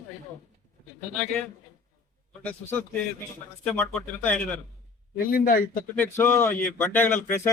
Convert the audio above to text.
ಚೆನ್ನಾಗಿ ಒಳ್ಳೆ ಸುಸಜ್ಜಿತ ರಸ್ತೆ ಮಾಡ್ಕೊಡ್ತೀನಿ ಅಂತ ಹೇಳಿದ್ದಾರೆ. ಎಲ್ಲಿಂದ ಈ ಮಿಕ್ಸು ಈ ಬಂಡೆಗಳಲ್ಲಿ ಪ್ರೆಷರ್.